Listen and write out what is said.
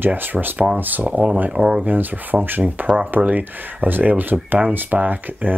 Response. So all of my organs were functioning properly. I was able to bounce back.